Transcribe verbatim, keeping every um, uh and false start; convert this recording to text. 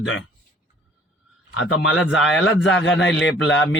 आता मला जायलाच जागा नाही लेफ्टला. मी.